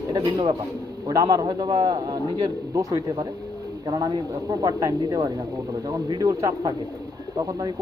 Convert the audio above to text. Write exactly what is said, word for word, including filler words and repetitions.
এটা ভিন্ন ব্যাপার। ওটা আমার হয়তো বা নিজের দোষ হইতে পারে, কারণ আমি প্রপার টাইম দিতে পারি না কবুতরে। যখন ভিডিওর চাপ থাকে তখন তো আমি।